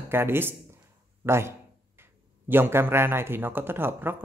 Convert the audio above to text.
Caddx. Đây, dòng camera này thì nó có tích hợp rất